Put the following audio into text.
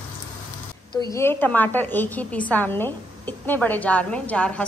तो ये टमाटर एक ही पीसा हमने इतने बड़े जार में, जार।